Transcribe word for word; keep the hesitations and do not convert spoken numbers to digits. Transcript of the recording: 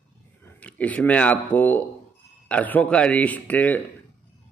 इसमें आपको अशोकारिष्ट।